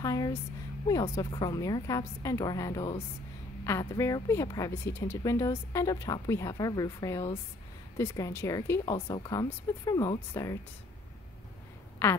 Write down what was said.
Tires. We also have chrome mirror caps and door handles. At the rear, we have privacy tinted windows, and up top we have our roof rails. This Grand Cherokee also comes with remote start. At